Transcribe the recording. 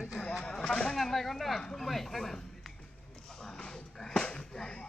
ทำทั้งนั้นไว้ก่อนเด้อ คุ้มไว้ทั้งนั้น ความสุขกายสุขใจ